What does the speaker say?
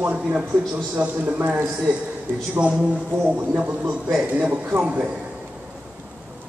Want to be done put yourself in the mindset that you gonna move forward, never look back, never come back.